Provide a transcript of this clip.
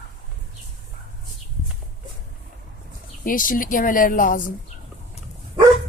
Yeşillik yemeleri lazım.